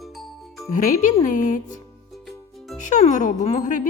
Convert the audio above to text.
Гребінець. Що ми робимо гребінцем?